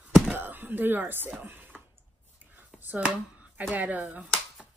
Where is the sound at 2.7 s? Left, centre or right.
Right.